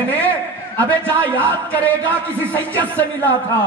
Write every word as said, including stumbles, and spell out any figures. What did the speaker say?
अबे जा याद करेगा किसी सैयद से मिला था।